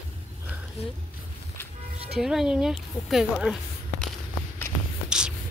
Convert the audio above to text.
Đấy. Thế thôi anh em nhé. Ok các bạn.